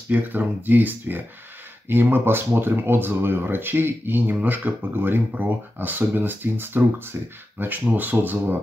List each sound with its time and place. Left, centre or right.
0.1 s speech: right